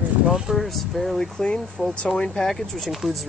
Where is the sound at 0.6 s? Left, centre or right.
Centre.